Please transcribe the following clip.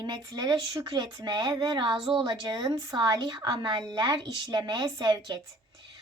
Nimetlere şükretmeye ve razı olacağın salih ameller işlemeye sevk et.